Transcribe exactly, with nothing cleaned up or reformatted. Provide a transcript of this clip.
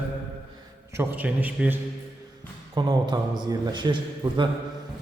Çox geniş bir qonaq otağımız yerləşir. Burada.